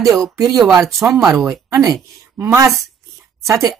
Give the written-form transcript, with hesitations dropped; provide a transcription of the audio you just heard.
મહાદેવ પ્રિય વાર સોમવાર હોય અને માસ સાથે.